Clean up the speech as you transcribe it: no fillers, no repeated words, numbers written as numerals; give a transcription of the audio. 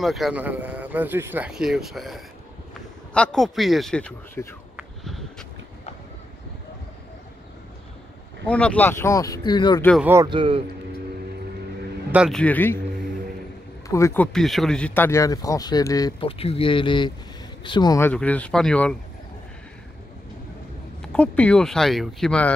ما كان ما نزيدش نحكي، à copier, c'est tout, c'est tout. On a de la chance, une heure de vol d'Algérie. Vous pouvez copier sur les Italiens, les Français, les Portugais, les Espagnols. Copiez ça y est, كيما.